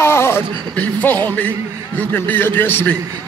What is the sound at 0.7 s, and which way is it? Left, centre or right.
A man's voice, centre.